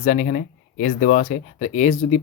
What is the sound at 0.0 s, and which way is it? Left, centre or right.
Speech, left.